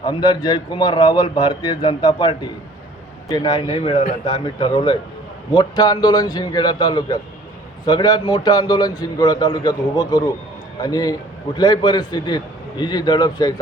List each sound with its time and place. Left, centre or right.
0.0 s a man's voice: centre